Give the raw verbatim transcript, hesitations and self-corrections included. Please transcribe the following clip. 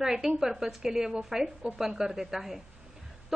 Writing purpose के लिए वो फाइल ओपन कर देता है। तो।